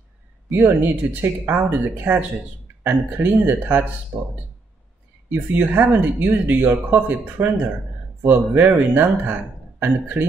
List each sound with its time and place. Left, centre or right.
0.5 s speech: right
4.1 s speech: right
5.3 s speech: right